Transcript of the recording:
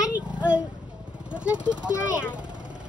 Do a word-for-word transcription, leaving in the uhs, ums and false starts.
मतलब कि क्या यार।